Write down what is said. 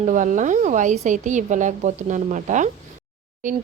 వల్ల వాయిస్ అయితే ఇవ్వలేకపోతున్నాను అనమాట. నేను.